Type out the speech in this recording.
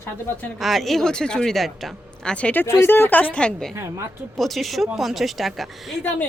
আর এই হচ্ছে চুড়িদারটা। আচ্ছা, এটা চুড়িদারও কাজ থাকবে। হ্যাঁ, মাত্র 2550 টাকা। এই দামে।